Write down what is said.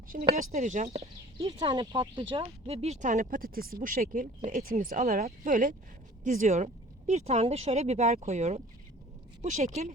Şimdi göstereceğim. Bir tane patlıcan ve bir tane patatesi bu şekil ve etimizi alarak böyle diziyorum. Bir tane de şöyle biber koyuyorum. Bu şekil.